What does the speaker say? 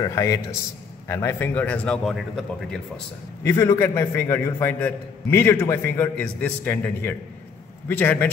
Hiatus, and my finger has now gone into the popliteal fossa. If you look at my finger, you'll find that medial to my finger is this tendon here, which I had mentioned.